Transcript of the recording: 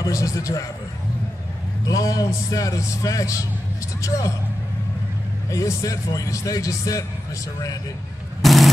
Roberts is the driver. Blown Satisfaction. It's the truck. Hey, it's set for you. The stage is set, Mr. Randy.